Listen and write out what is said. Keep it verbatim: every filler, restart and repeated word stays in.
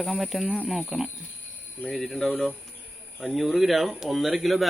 പറ്റുന്ന നോക്കണം. എഴുതിയിട്ടുണ്ടാവുമല്ലോ. അഞ്ഞൂറ് ഗ്രാം ഒന്നര കിലോ.